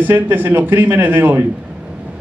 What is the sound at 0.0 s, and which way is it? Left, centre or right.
A man's voice, right.